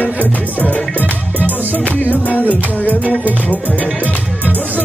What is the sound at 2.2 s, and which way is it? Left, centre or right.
Music, left.